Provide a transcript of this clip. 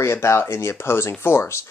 About in the opposing force.